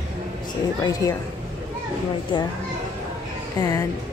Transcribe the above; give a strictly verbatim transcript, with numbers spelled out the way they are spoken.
See, right here, right there. And